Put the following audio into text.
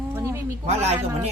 วันนี้ไม่มีกุ้ง ม้าลายก็เหมือน